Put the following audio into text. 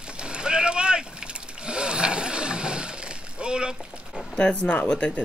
Put it away! Hold on. That's not what they did.